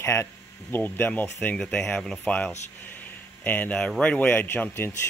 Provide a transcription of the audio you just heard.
Cat little demo thing that they have in the files. And right away I jumped into